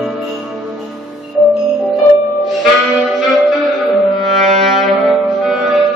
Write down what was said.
(no speech)